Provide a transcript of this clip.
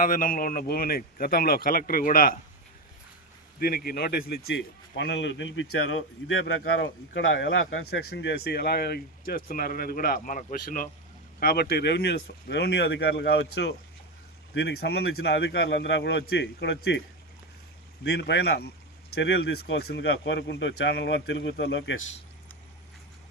ఆధీనంలో ఉన్న భూమిని గతంలో కలెక్టర్ కూడా దీనికి నోటీసులు ఇచ్చి పనులు నిలిపించారు. ఇదే ప్రకారం ఇక్కడ ఎలా కన్స్ట్రక్షన్ చేసి ఎలా చేస్తున్నారు అనేది కూడా మన క్వశ్చన్. కాబట్టి రెవెన్యూ అధికారులు కావచ్చు, దీనికి సంబంధించిన అధికారులు అందరూ కూడా వచ్చి ఇక్కడ వచ్చి దీనిపైన చర్యలు తీసుకోవాల్సిందిగా కోరుకుంటూ ఛానల్ వన్ తెలుగుతో లోకేష్.